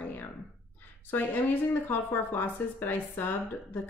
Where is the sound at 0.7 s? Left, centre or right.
Left.